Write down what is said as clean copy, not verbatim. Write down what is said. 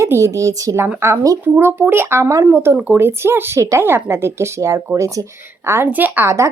দিয়ে দিয়েছিলাম। আমি পুরোপুরি আমার মতন করেছি আর সেটাই আপনাদেরকে শেয়ার করেছি। আর যে আদা।